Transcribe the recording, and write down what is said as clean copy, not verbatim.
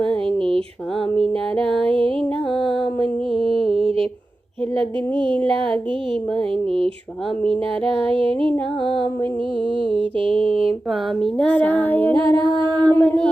મને સ્વામિનારાયણ નામની રે. હે લગ્ની લાગી મને સ્વામિનારાયણ નામની રે. સ્વામિનારાયણ નામની.